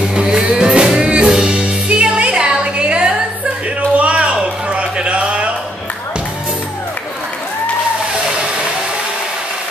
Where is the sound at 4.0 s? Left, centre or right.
Right.